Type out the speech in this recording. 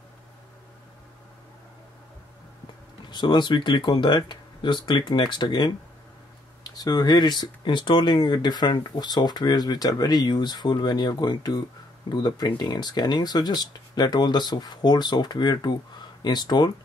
So once we click on that, just click next again. So here it's installing different softwares which are very useful when you're going to do the printing and scanning. So just let all the whole software to install.